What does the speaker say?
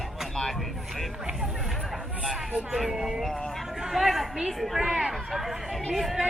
Quay bật Miss Grand. Miss Grand.